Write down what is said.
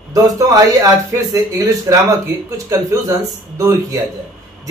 दोस्तों आइए आज फिर से इंग्लिश ग्रामर की कुछ कंफ्यूजन्स दूर किया जाए।